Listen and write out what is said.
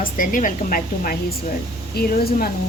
నమస్తే అండి, welcome back to Mahi's world. ఈరోజు మనం